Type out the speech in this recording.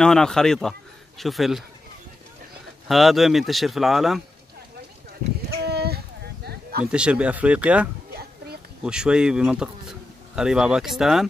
هون على الخريطة، شوف هذا وين بينتشر في العالم؟ بينتشر بأفريقيا وشوي بمنطقة قريبة على باكستان.